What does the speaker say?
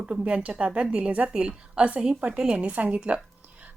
कुटुंबियांच्या ताब्यात दिले जातील, असंही पटेल यांनी सांगितलं.